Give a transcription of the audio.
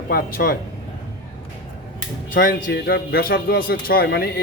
5, 6, 6 ইঞ্চি। এটার ব্যাসার্ধ আছে 6, মানে।